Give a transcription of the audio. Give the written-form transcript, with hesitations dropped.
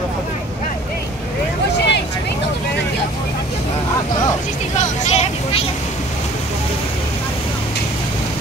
Ô, gente, vem todo mundo aqui, ó. A gente tem que chefe.